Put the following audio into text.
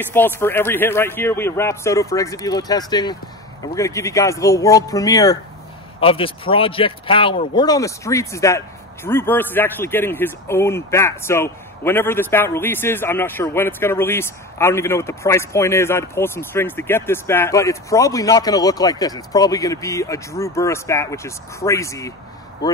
Baseballs for every hit right here. We have Rapsodo for exit velo testing, and we're gonna give you guys a little world premiere of this Project Power. Word on the streets is that Drew Burress is actually getting his own bat. So whenever this bat releases, I'm not sure when it's gonna release. I don't even know what the price point is. I had to pull some strings to get this bat, but it's probably not gonna look like this. It's probably gonna be a Drew Burress bat, which is crazy. We're